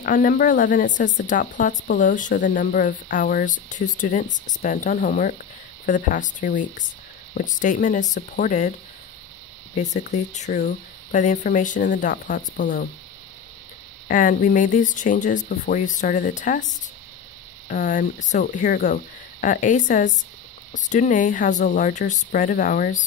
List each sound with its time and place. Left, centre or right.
0.0 s speech: left
9.8 s speech: centre
14.0 s speech: left
17.6 s speech: left